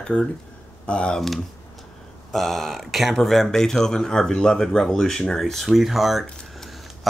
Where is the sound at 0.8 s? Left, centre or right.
Left.